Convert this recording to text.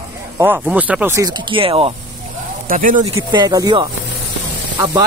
Ó, vou mostrar pra vocês o que que é, ó. Tá vendo onde que pega ali, ó?